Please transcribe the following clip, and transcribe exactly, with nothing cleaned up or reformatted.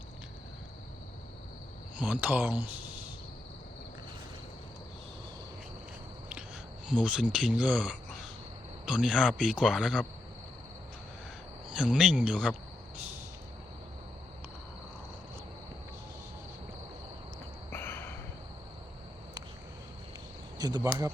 หมอนทอง มูซังคิงก็ ตอนนี้ห้าปีกว่าแล้วครับ ยังนิ่งอยู่ครับ เย็นสบายครับ